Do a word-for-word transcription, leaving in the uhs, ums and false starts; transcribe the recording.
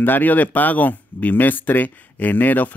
Calendario de pago, bimestre, enero,